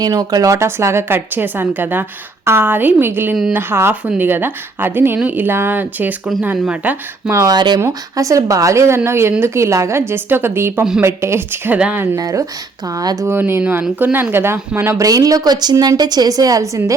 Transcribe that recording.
నేను ఒక లోటస్ లాగా కట్ చేశాను కదా, అది మిగిలిన హాఫ్ ఉంది కదా, అది నేను ఇలా చేసుకుంటున్నాను అనమాట. మా వారేమో అసలు బాగాలేదన్నావు ఎందుకు ఇలాగా, జస్ట్ ఒక దీపం పెట్టేయచ్చు కదా అన్నారు. కాదు, నేను అనుకున్నాను కదా మన బ్రెయిన్లోకి వచ్చిందంటే చేసేయాల్సిందే.